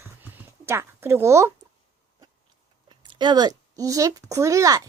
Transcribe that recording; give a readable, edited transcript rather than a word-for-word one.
자, 그리고 여러분 29일날.